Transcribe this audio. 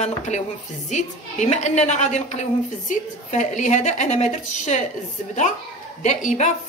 نقليوهم في الزيت. بما اننا غادي نقليوهم في الزيت فلهذا أنا ما درتش الزبدة دائبه.